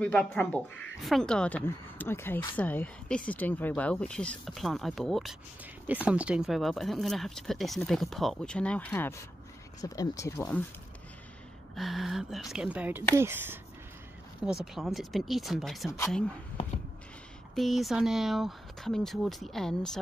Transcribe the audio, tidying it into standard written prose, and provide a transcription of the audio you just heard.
Rhubarb crumble. Front garden. Okay, so this is doing very well, which is a plant I bought. This one's doing very well, but I think I'm going to have to put this in a bigger pot, which I now have because I've emptied one. That's getting buried. This was a plant. It's been eaten by something. These are now coming towards the end, so